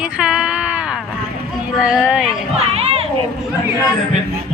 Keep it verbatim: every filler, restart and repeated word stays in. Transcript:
นี่ค่ะ นี่เลย อันนี้น่าจะเป็น